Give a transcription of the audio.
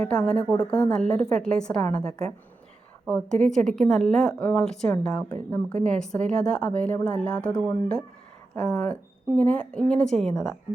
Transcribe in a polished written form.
അങ്ങനെ കൊടുക്കുന്ന നല്ലൊരു ഫെർട്ടിലൈസറാണതൊക്കെ. ഒത്തിരി ചെടിക്ക് നല്ല വളർച്ചയുണ്ടാകും. നമുക്ക് നഴ്സറിയിൽ അത് അവൈലബിൾ അല്ലാത്തത് കൊണ്ട് ഇങ്ങനെ ചെയ്യുന്നതാണ്.